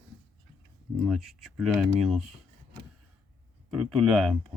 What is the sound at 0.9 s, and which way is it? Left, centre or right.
Speech, centre.